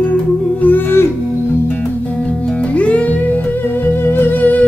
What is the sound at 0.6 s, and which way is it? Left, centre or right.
Music, left.